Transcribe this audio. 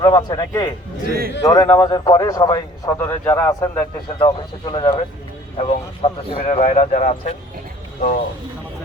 আছে নাকি? জোহরের নামাজের পরে সবাই সদরে যারা আছেন দায়িত্বশীলরা অফিসে চলে যাবেন এবং ছাত্র শিবিরের ভাইরা যারা আছেন তো।